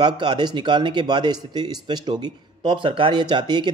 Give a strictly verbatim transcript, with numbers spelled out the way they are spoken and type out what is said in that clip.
विभाग का आदेश निकालने के बाद स्थिति स्पष्ट होगी। तो अब सरकार ये चाहती है कि।